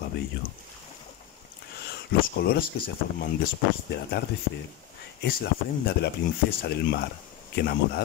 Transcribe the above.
Cabello. Los colores que se forman después del atardecer es la ofrenda de la princesa del mar, que enamorada.